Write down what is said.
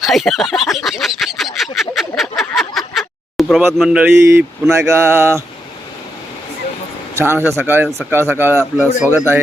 सुप्रभात मंडळी, पुन्हा एका छान अशा सकाळ सकाळ सकाळ आपलं स्वागत आहे.